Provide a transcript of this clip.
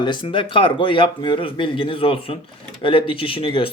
Kargo yapmıyoruz, bilginiz olsun. Öyle dikişini göster.